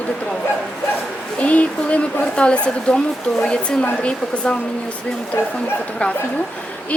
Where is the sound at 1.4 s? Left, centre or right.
Left.